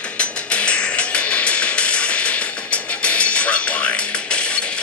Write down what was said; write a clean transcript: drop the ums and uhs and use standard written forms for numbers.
Frontline.